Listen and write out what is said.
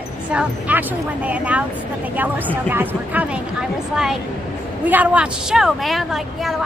So actually, when they announced that the Yellowstone guys were coming, I was like, we got to watch the show, man. Like, we got to